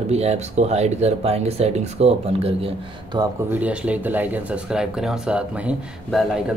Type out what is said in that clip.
भी ऐप्स को हाइड कर पाएंगे सेटिंग्स को ओपन करके। तो आपको वीडियो अच्छी लगी तो like and subscribe करें और साथ में ही बेल आइकन।